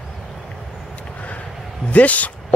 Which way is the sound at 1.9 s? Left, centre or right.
Left.